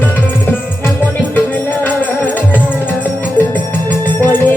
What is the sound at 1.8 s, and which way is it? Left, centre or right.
Music, left.